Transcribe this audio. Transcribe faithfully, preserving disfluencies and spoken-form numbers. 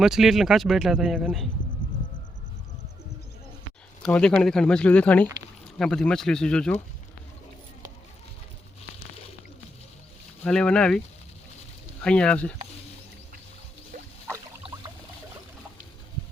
મછલી એટલે કાચબા એટલા હતા અહીંયા કને. આમાં દેખાણી દેખાણી મછલીઓ દેખાણી. આ બધી મછલી છે, જોજો. હાલે ના આવી, અહીંયા આવશે.